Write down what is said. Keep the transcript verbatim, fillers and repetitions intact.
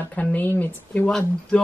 Marca Name It. Eu adoro.